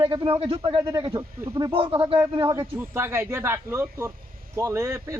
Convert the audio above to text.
ডেকে তুমি আমাকে জুতা গাইতে ডেকেছো, তো তুমি বউর কথা কয়ে তুমি আমাকে জুতা গায়ে দিয়ে ডাকলো, তোর তলে।